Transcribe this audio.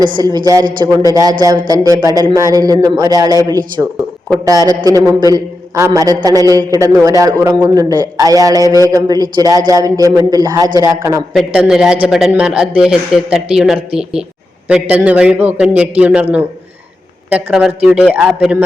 മനസ്സിൽ വിചാരിച്ചുകൊണ്ട് രാജാവ് തന്റെ ഭടന്മാരിൽ നിന്നും ഒരാളെ വിളിച്ചു. കൊട്ടാരത്തിന് മുമ്പിൽ ആ മരത്തണലിൽ കിടന്ന് ഒരാൾ ഉറങ്ങുന്നുണ്ട്. അയാളെ വേഗം വിളിച്ചു രാജാവിന്റെ മുൻപിൽ ഹാജരാക്കണം. പെട്ടെന്ന് രാജഭടന്മാർ അദ്ദേഹത്തെ തട്ടിയുണർത്തി. പെട്ടെന്ന് വഴിപോക്കൻ ഞെട്ടിയുണർന്നു. ചക്രവർത്തിയുടെ ആ പെരുമാറ്റം.